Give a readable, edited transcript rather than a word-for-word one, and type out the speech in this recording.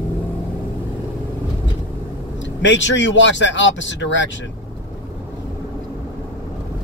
Make sure you watch that opposite direction.